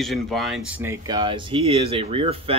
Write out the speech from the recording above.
Asian vine snake, guys. He is a rear